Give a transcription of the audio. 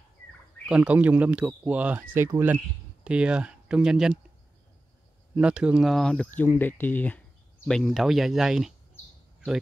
Còn công dụng lâm thuốc của dây cu lân thì trong nhân dân nó thường được dùng để trị bệnh đau dạ dày này, rồi.